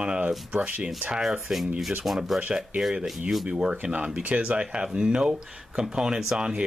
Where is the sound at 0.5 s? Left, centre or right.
Right.